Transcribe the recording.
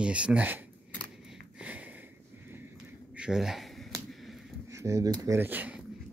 Yesinler. Şöyle. Şuraya döküverek.